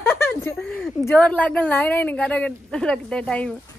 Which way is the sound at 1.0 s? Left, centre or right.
Centre.